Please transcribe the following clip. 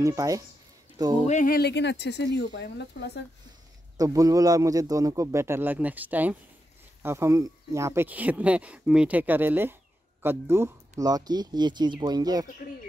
नहीं पाए तो हुए हैं लेकिन अच्छे से नहीं हो पाए, मतलब थोड़ा सा। तो बुलबुल और मुझे दोनों को better luck next time. अब हम यहाँ पे खेत में मीठे करेले, कद्दू, लौकी ये चीज़ बोएंगे।